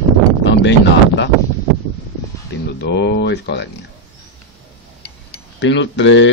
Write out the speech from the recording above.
Também nada. Pino 2, coleguinha. Pino 3.